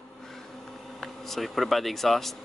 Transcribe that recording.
So you put it by the exhaust.